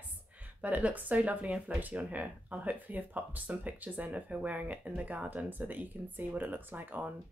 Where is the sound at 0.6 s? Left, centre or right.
Right.